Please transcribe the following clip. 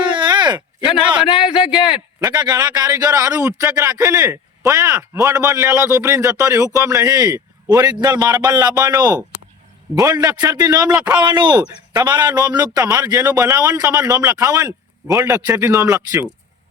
કે ના બનાવ્યો છે ગેટ? નકા ઘણા કારીગરો હારું ઉચ્ચક રાખે ને પયા મોડ મોડ લેલો ચોપરીને જતો રહ્યું, એવું કામ નહીં. ઓરિજિનલ માર્બલ લાવવાનો, ગોલ્ડ અક્ષરથી નામ લખાવાનું. તમારા નામનું, તમારે જેનું બનાવવાનું, તમારું નામ લખાવવાનું, ગોલ્ડ અક્ષરથી નામ લખશું.